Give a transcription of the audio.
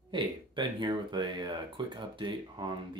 Hey, Ben here with a quick update on